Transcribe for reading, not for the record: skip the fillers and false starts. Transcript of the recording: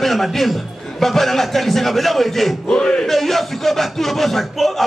Na madimba papa nanga atalisaka eza boye te, mais yo sikoyo baturo bozwa.